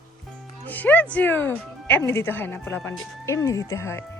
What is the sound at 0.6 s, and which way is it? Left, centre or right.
Speech, centre.